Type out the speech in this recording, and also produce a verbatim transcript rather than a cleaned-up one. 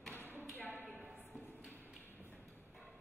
Kwiatki.